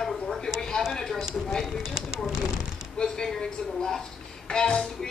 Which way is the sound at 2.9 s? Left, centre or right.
Centre.